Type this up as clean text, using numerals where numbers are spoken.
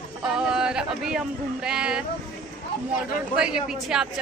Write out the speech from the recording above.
और अभी हम घूम रहे हैं मॉल रोड पर। ये पीछे आप।